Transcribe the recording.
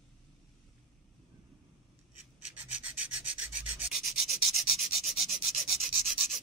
(no speech)